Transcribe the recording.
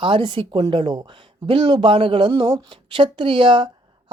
ಆರಿಸಿಕೊಂಡಳು. Bill ಬಾಣಗಳನ್ನು ಕ್ಷತ್ರಿಯ.